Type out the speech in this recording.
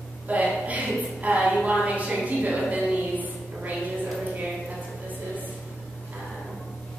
But you want to make sure and keep it within these ranges over here. That's what this is.